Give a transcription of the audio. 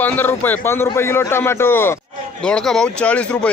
15 रुपये, 15 रुपये kilo tomato. दोडका भाऊ 40 रुपये.